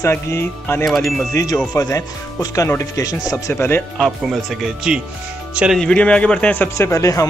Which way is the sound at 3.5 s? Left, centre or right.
Left.